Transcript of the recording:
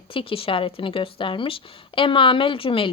Tik işaretini göstermiş. Emamel cümeli.